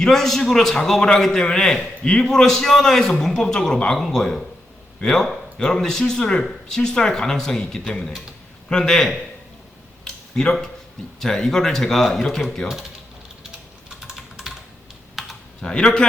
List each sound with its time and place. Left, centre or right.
0.0 s a man's voice: centre
3.9 s a man's voice: centre
10.0 s a sound: centre
11.2 s a man's voice: centre
14.1 s typing: centre
15.6 s a man's voice: centre